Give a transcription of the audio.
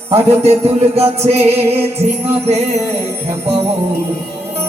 আরে তেঁতুল গাছে ঝিঙা রে খেপাও।